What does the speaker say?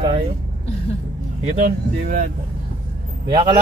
Tayo. Sige, tol. Si Brad. Biya ka lang.